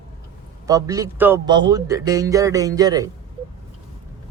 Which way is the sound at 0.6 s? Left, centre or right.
Centre.